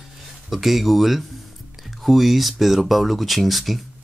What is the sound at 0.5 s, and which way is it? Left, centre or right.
Speech, centre.